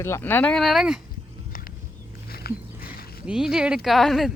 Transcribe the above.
நடங்க நடங்க, வீடியோ எடுக்காத.